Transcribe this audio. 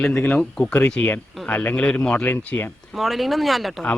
എന്തെങ്കിലും കുക്കറി ചെയ്യാൻ, അല്ലെങ്കിൽ ഒരു മോഡലിംഗ് ചെയ്യാൻ. മോഡലിങ്ങിനൊന്നും ഞാൻ കേട്ടോ.